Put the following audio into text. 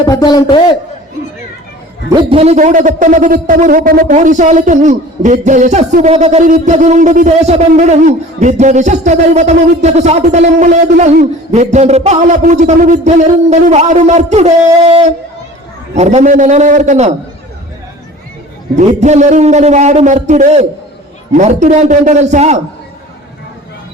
పద్యాలంటే విద్యని గౌడ గుప్తమగు విత్తము రూపము పూరిశాలికి విద్య యశస్సు భోగకరి విద్య గురుండు విదేశ బంధుడు విద్య విశిష్ట దైవతము విద్యకు సాటిదలమ్ము లేదులం విద్య నృపాల పూజితము విద్య నెరుంగని వాడు మర్త్యుడే. అర్థమైన ఎవరికన్నా? విద్య నెరుంగని వాడు మర్త్యుడే. మర్త్యుడే అంటే ఏంటో తెలుసా?